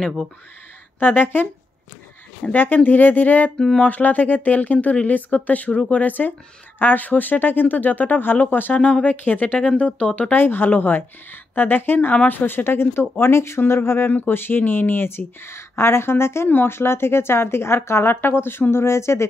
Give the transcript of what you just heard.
নেব। তা দেখেন দেখেন ধীরে ধীরে মশলা থেকে তেল কিন্তু রিলিজ করতে শুরু করেছে। আর সর্ষেটা কিন্তু যতটা ভালো কষানো হবে খেতেটা কিন্তু ততটাই ভালো হয়। তা দেখেন আমার সর্ষেটা কিন্তু অনেক সুন্দরভাবে আমি কষিয়ে নিয়ে নিয়েছি। আর এখন দেখেন মশলা থেকে চারদিকে আর কালারটা কত সুন্দর হয়েছে।